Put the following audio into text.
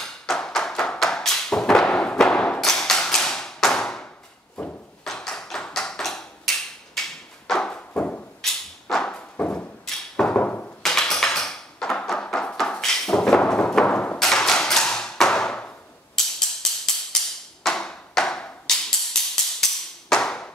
(no speech)